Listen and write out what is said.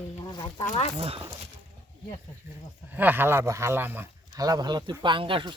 আমার ভাই তাওয়া আছে। হ্যাঁ, হালা হালা মা, হালা ভালা, তুই পাঙ্গাস।